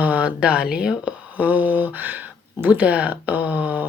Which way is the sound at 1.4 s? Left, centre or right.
Right.